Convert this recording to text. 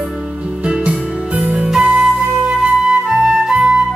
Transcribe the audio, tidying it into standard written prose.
(no speech)